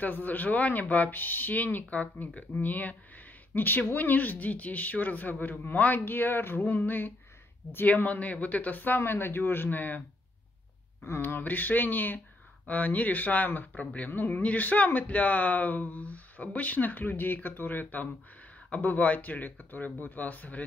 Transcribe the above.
Желание вообще никак ничего не ждите. Еще раз говорю, магия, руны, демоны. Вот это самое надежное в решении нерешаемых проблем. Ну, нерешаемые для обычных людей, которые там, обыватели, которые будут вас говорить.